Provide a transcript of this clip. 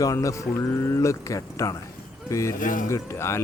കാണുന്ന ഫുള്ള് കെട്ടാണ്, പെരുങ്കെട്ട്.